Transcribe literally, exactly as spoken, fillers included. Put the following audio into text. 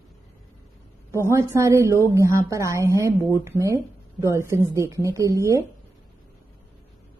बहुत सारे लोग यहाँ पर आए हैं बोट में डॉल्फिन्स देखने के लिए।